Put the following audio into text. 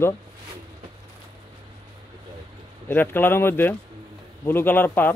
Red কালারের মধ্যে blue colour পার।